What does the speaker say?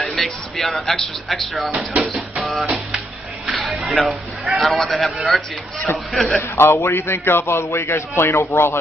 It makes us be on extra on our toes. You know, I don't want that happening to our team. So. What do you think of the way you guys are playing overall?